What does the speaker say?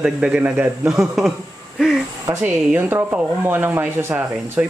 Dagdagan agad, no? Kasi yung tropa ko kumuha ng maiso sa akin. So,